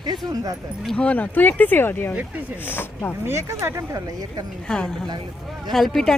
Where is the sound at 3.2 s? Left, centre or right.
Right.